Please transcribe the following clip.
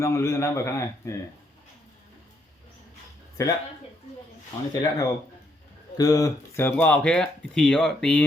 ต้องลื้อนะบ่อยครั้งไงนี่ เสร็จแล้ว อ๋อนี่เสร็จแล้วนะครับผม คือเสริมก็โอเคทีก็ตี